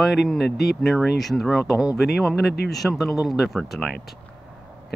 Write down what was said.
Providing a deep narration throughout the whole video, I'm going to do something a little different tonight.